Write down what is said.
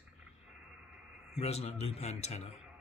Resonant loop antenna.